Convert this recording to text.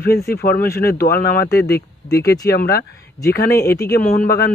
Defensive ফরমেশনের দল নামাতে দেখেছি আমরা, যেখানে এটিকে মোহনবাগান।